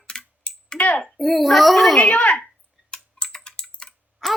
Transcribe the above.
Ne? Oha. Bak, bunu geliyor.